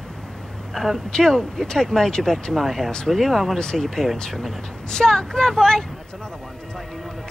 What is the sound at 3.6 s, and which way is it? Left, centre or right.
Speech, left.